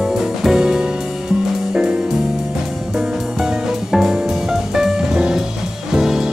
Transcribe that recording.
(no speech)